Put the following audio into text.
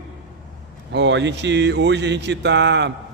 Ó, hoje a gente tá.